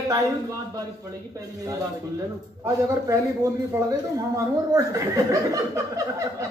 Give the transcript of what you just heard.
Time बाद बारिश पड़ेगी, पहली मेरी बात सुन लेना। आज अगर पहली बूंद भी पड़ गई तो हम मारूंगा रोड।